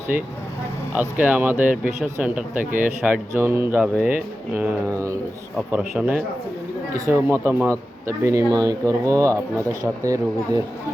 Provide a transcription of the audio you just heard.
আজকে আমাদের বিশ্ব সেন্টার থেকে 60 জন যাবে অপারেশনে। কিছু মতামত বিনিময় করব আপনাদের সাথে রোগীদের।